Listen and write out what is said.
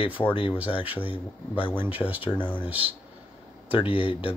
840 was actually by Winchester known as 38